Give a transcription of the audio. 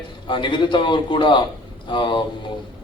ನಿವೇದಿತಾ ಅವರು ಕೂಡ.